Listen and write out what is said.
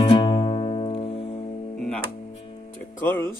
Now, the chorus.